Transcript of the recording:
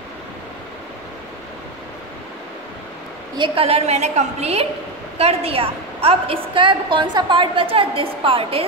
ये कलर मैंने कंप्लीट कर दिया। अब इसका कौन सा पार्ट बचा? This part is.